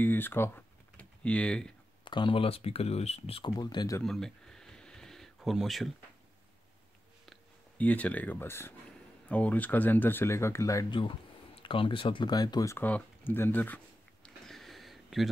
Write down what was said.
इसका ये कान वाला स्पीकर जो जिसको बोलते हैं जर्मन में होरमोशल, ये चलेगा बस। और इसका जेंजर चलेगा कि लाइट जो कान के साथ लगाएं तो इसका जेंजर की वजह।